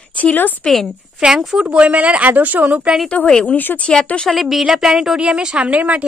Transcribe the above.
ছিল Spain. Frankfurt বইমেলার আদর্শে অনুপ্রাণিত হয়ে 1976 সালে বিড়লা প্ল্যানেটোরিয়ামের সামনের মাঠে।